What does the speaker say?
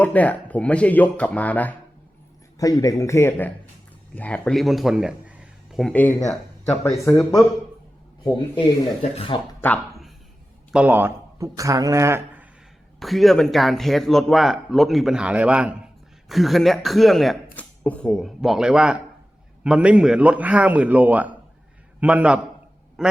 รถเนี่ยผมไม่ใช่ยกกลับมานะ ถ้าอยู่ในกรุงเทพเนี่ย แถบปริมณฑลเนี่ย ผมเองเนี่ยจะไปซื้อปุ๊บ ผมเองเนี่ยจะขับกลับ ตลอดทุกครั้งนะฮะ เพื่อเป็นการ test รถว่ารถมีปัญหาอะไรบ้าง คือคันนี้เครื่องเนี่ย โอ้โห บอกเลยว่า มันไม่เหมือนรถ50,000โลอ่ะ มันแบบ